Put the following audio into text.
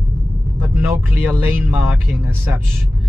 But no clear lane marking as such.